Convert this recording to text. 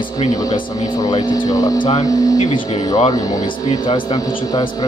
Screen you will get some info related to your lap time, in which gear you are, your moving speed, tires temperature, tires pressure.